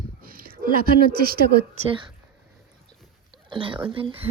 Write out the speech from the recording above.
লাফানোর চেষ্টা করছে।